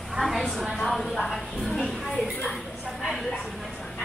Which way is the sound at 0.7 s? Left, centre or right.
Centre.